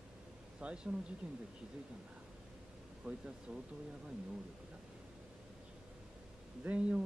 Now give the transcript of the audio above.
最初の事件で気づいたんだ。こいつは相当ヤバい能力だって。全容。